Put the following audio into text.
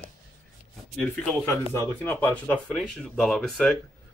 Ele fica localizado aqui na parte da frente da lava e seca.